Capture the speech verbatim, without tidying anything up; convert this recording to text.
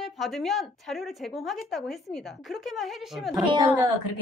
받으면 자료를 제공하겠다고 했습니다. 그렇게만 해주시면 담당자가 그렇게.